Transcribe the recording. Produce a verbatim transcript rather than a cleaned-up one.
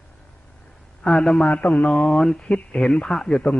อาตมาต้องนอนคิดเห็นพระอยู่ตรง